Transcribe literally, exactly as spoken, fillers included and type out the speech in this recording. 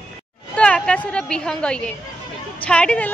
ତ ଆକାଶର ବିହଙ୍ଗ ଇଏ ଛାଡ଼ିଦେଲା।